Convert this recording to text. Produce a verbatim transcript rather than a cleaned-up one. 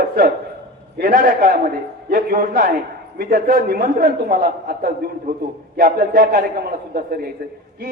Sir, येणाऱ्या काळामध्ये एक योजना आहे, मी त्याचं निमंत्रण तुम्हाला आता देऊन ठेवतो की आपल्याला त्या कार्यक्रमाला सुद्धा सर यायचं की.